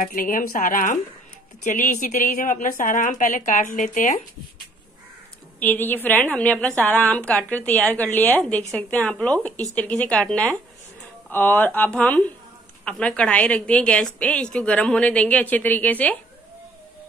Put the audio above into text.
काट लेंगे हम सारा आम। तो चलिए इसी तरीके से हम अपना सारा आम पहले काट लेते हैं। ये देखिए फ्रेंड, हमने अपना सारा आम काट कर तैयार कर लिया है। देख सकते हैं आप लोग, इस तरीके से काटना है। और अब हम अपना कढ़ाई रख दिए गैस पे, इसको गर्म होने देंगे अच्छे तरीके से।